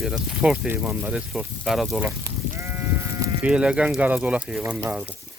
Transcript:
Belə sort heyvanlar, sort qaradolaq. Beyləqan qaradolaq heyvanlardır.